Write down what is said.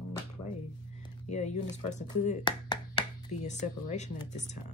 Play. Yeah, you and this person could be in separation at this time.